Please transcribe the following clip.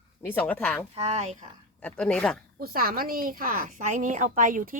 มีสองกระถาง ใช่ค่ะ แต่ต้นนี้ล่ะ อุสามณีค่ะ ไซส์นี้เอาไปอยู่ที่